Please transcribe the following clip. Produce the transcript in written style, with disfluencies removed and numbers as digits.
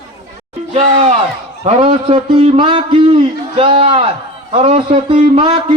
জয়। সরস্বতী মা কি জয়। সরস্বতী মা কি।